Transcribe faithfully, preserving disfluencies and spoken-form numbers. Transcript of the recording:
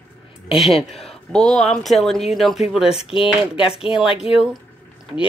And boy, I'm telling you, them people that skin got skin like you.